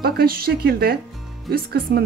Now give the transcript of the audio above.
Bakın şu şekilde üst kısmında.